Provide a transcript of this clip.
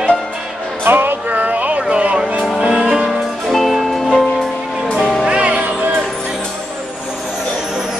Oh, girl. Oh, Lord.